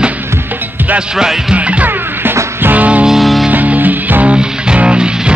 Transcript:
That's right.